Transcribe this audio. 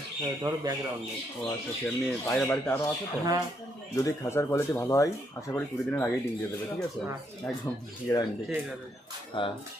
ধরো ব্যাকগ্রাউন্ড নেই। ও আচ্ছা আচ্ছা, এমনি বাইরে বাড়িতে আরও আছে তো? হ্যাঁ। যদি খাঁচার কোয়ালিটি ভালো হয়, আশা করি 20 দিনের আগেই ডিম দিয়ে দেবে, ঠিক আছে? হ্যাঁ। একদম গ্যারান্টি। ঠিক আছে। হ্যাঁ।